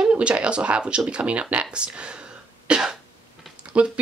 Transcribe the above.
Which I also have, which will be coming up next. With